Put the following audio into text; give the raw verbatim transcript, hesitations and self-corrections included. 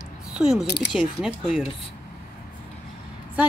Suyumuzun içerisine koyuyoruz.